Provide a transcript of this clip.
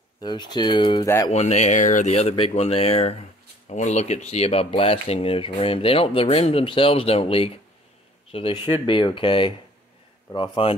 Those two, that one there, the other big one there. I want to look at see about blasting those rims. They don't, the rims themselves don't leak, so they should be okay. But I'll find